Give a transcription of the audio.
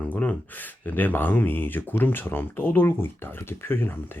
거는 내 마음이 이제 구름처럼 떠돌고 있다 이렇게 표현하면 돼요.